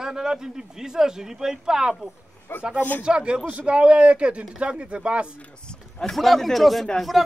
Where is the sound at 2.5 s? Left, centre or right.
Left.